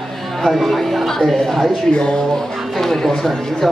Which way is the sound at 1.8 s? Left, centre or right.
Left.